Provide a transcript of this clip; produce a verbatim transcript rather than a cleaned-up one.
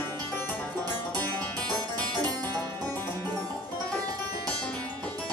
(no speech)